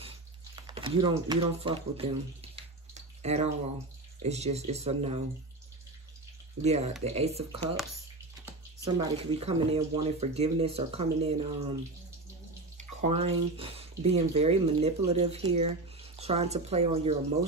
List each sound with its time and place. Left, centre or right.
0.6 s a sound: centre
4.2 s speech: centre
6.6 s speech: centre
8.9 s speech: centre
12.7 s speech: centre